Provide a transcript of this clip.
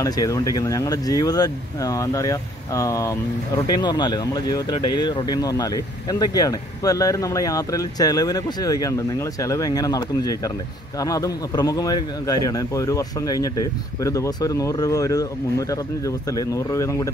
ചെയ്തുകൊണ്ടിരിക്കുന്നത്. ഞങ്ങളുടെ ജീവിത എന്താ പറയുക റൊട്ടീൻ എന്ന് പറഞ്ഞാൽ, നമ്മുടെ ജീവിതത്തിലെ ഡെയിലി റൊട്ടീൻ എന്ന് പറഞ്ഞാൽ എന്തൊക്കെയാണ്? ഇപ്പോൾ എല്ലാവരും നമ്മളെ യാത്രയിൽ ചിലവിനെ കുറിച്ച് ചോദിക്കാറുണ്ട്. നിങ്ങൾ ചിലവ് എങ്ങനെ നടക്കുന്നു ചോദിക്കാറുണ്ട്. കാരണം അതും പ്രമുഖമായ കാര്യമാണ്. ഇപ്പോൾ ഒരു വർഷം കഴിഞ്ഞിട്ട് ഒരു ദിവസം ഒരു 100 രൂപ, ഒരു 365 ദിവസത്തിൽ 100 രൂപ വീതം കൂട്ടി.